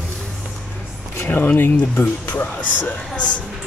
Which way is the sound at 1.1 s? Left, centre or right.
Left.